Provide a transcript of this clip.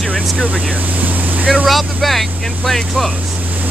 You in scuba gear. You're gonna rob the bank in plain clothes.